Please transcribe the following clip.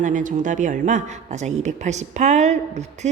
정답이 얼마? 맞아, 288 루트.